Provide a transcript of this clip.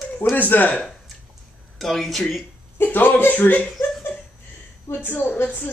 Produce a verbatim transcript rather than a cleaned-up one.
What is that? Doggy treat. Dog treat. What's the, what's the